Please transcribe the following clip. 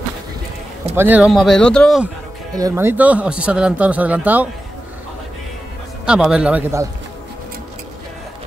Compañero, vamos a ver el otro, el hermanito, a ver si se ha adelantado o no se ha adelantado. Vamos a verlo, a ver qué tal.